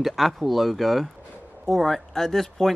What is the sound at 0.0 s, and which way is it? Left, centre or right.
Speech, centre.